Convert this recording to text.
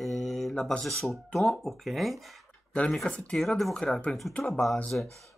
La base sotto, ok. Dalla mia caffettiera devo creare prima di tutto la base.